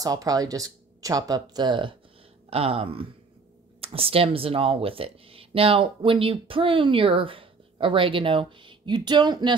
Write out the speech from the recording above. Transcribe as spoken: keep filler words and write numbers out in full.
I'll probably just chop up the um, stems and all with it. Now, when you prune your oregano, you don't necessarily